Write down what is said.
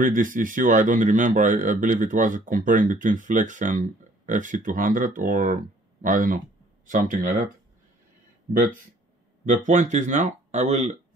Read this issue, I don't remember. I believe it was comparing between Flex and FC200 or I don't know, something like that. But the point is now I will